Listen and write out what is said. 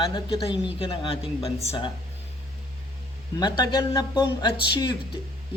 At katahimikan ng ating bansa. Matagal na pong achieved.